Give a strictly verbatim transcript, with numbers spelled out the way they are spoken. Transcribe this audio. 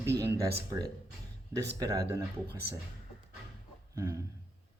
Being desperate. Desperado na po kasi. Hmm.